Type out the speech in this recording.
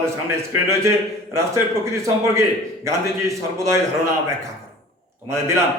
সামনে স্ক্রিন রয়েছে, রাষ্ট্রের প্রকৃতি সম্পর্কে গান্ধীজির সর্বোদয় ধারণা ব্যাখ্যা করো। তোমাদের দিলাম।